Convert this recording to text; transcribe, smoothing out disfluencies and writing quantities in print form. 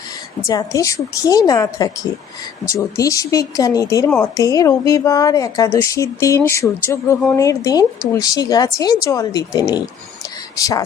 যাতে শুকিয়ে না থাকে। জ্যোতিষ বিজ্ঞানীদের মতে রবিবার একাদশীর দিন সূর্যগ্রহণের দিন তুলসী গাছে জল দিতে নেই।